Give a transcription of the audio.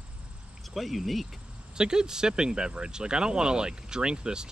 It's quite unique. It's a good sipping beverage. Like, I don't want to like drink this.